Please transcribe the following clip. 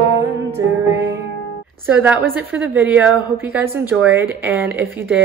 So that was it for the video. Hope you guys enjoyed, and if you did,